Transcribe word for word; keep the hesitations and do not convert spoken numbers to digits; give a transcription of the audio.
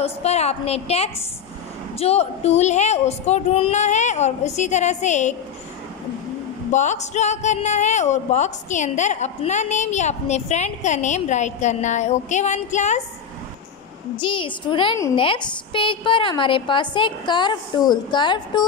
उस पर आपने टेक्स्ट जो टूल है उसको ढूंढना है और उसी तरह से एक बॉक्स ड्रा करना है और बॉक्स के अंदर अपना नेम या अपने फ्रेंड का नेम राइट करना है। Okay one class. जी student, next page पर हमारे पास है curve tool. Curve tool.